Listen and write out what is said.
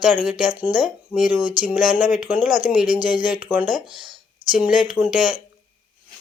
అడుగట్టేస్తుంది. మీరు చిమ్లో అన్నా పెట్టుకోండి, లేకపోతే మీడియం సైజులో పెట్టుకోండి. చిమ్లో పెట్టుకుంటే.